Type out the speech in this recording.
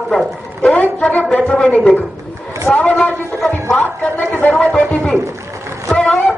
अंदर एक जगह बैठे हुए नहीं देखा। सांवरलाल जी से कभी बात करने की जरूरत होती थी तो।